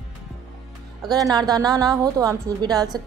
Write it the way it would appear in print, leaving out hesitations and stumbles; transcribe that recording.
अगर अनारदाना ना हो तो आमचूर भी डाल सकते।